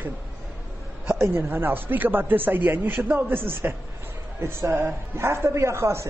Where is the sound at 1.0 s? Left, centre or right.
Right.